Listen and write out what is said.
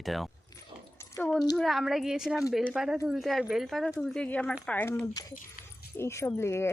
তো বন্ধুরা, আমরা গিয়েছিলাম বেলপাতা তুলতে, আর বেলপাতা তুলতে গিয়ে আমার পায়ের মধ্যে এইসব লেগে গেছে।